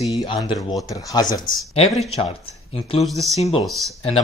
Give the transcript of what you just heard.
Underwater Hazards. Every chart includes the symbols and a